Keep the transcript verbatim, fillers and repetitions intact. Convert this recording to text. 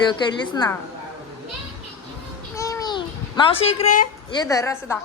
केलीच ना. मावशी, इकडे ये, धर असं दाखव.